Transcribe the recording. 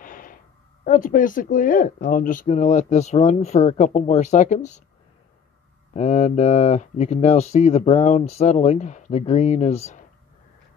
That's basically it. I'm just going to let this run for a couple more seconds. And you can now see the brown settling. The green is